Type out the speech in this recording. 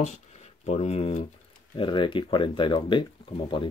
Por un RX42B, como podéis